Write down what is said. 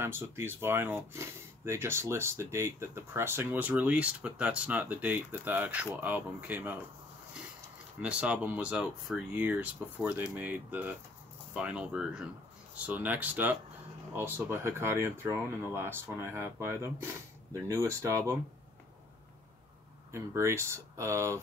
With these vinyl, they just list the date that the pressing was released, but that's not the date that the actual album came out. And this album was out for years before they made the vinyl version. So next up, also by Hecatean Throne, and the last one I have by them, their newest album, Embrace of